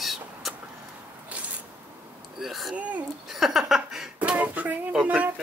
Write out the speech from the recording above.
Open.